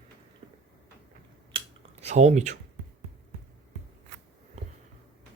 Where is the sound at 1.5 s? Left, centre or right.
Right.